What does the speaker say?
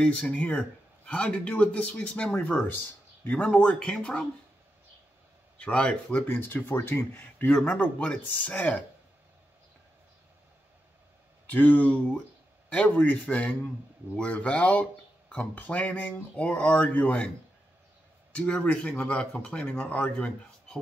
Jason here. How'd you do with this week's memory verse? Do you remember where it came from? That's right, Philippians 2:14. Do you remember what it said? Do everything without complaining or arguing. Do everything without complaining or arguing.